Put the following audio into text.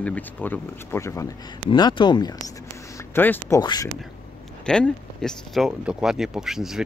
Być spożywane. Natomiast to jest pochrzyn. Ten jest to dokładnie pochrzyn zwyczajny.